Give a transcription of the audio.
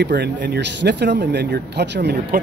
And you're sniffing them, and then you're touching them, and you're putting